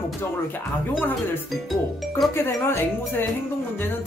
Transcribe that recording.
목적으로 이렇게 악용을 하게 될 수도 있고, 그렇게 되면 앵무새의 행동 문제는